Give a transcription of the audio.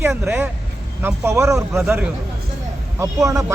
ಅಂದರೆ ನಮ್ಮ ಪವರ್ ಅವ್ರ ಬ್ರದರ್ ಇವರು ಅಪ್ಪು ಅಣ್ಣ.